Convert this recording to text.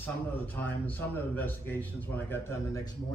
Some of the time, some of the investigations, when I got done the next morning.